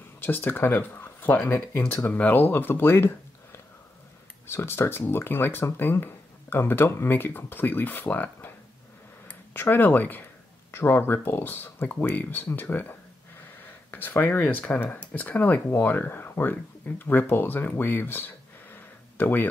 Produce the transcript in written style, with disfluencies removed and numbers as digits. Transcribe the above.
Just to kind of flatten it into the metal of the blade, so it starts looking like something. But don't make it completely flat. Try to like draw ripples, like waves into it. Because Firreia is kind of like water, where it ripples and it waves the way it